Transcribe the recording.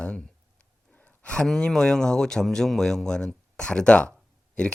합리 모형하고 점증 모형과는 다르다. 이렇게.